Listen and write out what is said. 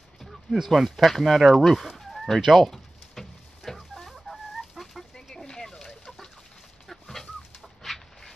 This one's pecking at our roof. Rachel. I think it can handle it.